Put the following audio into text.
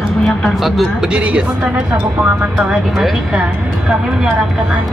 Satu berdiri guys. Meskipun tanda sabuk pengaman telah dimatikan, kami menyarankan Anda.